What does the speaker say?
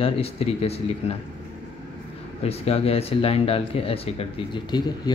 इस तरीके से लिखना है और इसके आगे ऐसे लाइन डाल के ऐसे कर दीजिए, ठीक है। ये।